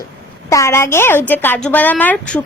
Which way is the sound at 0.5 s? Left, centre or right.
Centre.